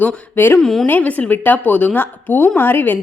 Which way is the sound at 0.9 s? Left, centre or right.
Left.